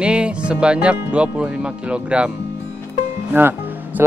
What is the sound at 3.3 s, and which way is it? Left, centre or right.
Speech, right.